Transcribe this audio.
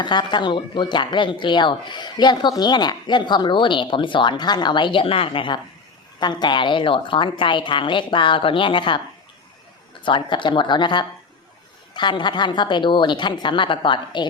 ครับต้องรู้จักเรื่องเกลียว เรื่องพวกนี้เนี่ย เรื่องความรู้เนี่ยผมสอนท่านเอาไว้เยอะมากนะครับ ตั้งแต่เลยโหลดค้อนไกลถังเลขบาวตัวเนี้ยนะครับ สอนเกือบจะหมดแล้วนะครับ ถ้าท่านเข้าไปดูนี่ท่านสามารถประกอบเอง